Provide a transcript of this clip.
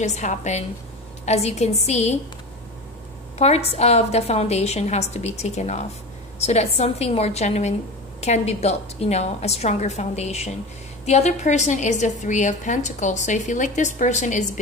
Happen. As you can see, parts of the foundation has to be taken off so that something more genuine can be built, you know, a stronger foundation. The other person is the Three of Pentacles. So I feel like this person is